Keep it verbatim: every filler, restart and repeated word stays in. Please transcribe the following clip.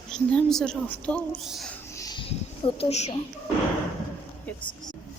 Ждемо зараз автобус. Ото що, як сказати.